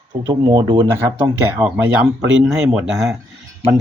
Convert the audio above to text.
ทุกๆโมดูลนะครับ ต้องแกะออกมาย้ำปริ้นให้หมดนะฮะมัน